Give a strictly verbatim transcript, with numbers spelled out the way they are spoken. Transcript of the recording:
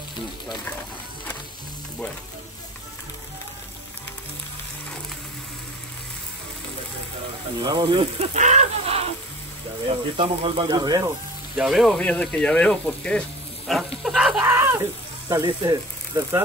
Están trabajando. Bueno. Mira, Ya veo. Aquí estamos con el Ya veo, ya veo, fíjese que ya veo por qué. ¿Ah? Saliste del.